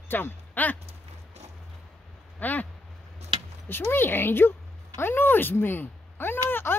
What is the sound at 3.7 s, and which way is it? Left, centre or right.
Speech, left.